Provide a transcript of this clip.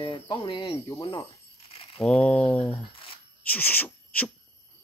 Poob ne ncuav muab noj.